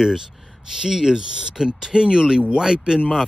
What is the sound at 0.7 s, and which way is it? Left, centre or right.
Speech, centre.